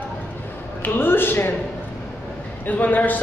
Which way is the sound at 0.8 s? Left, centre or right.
Left.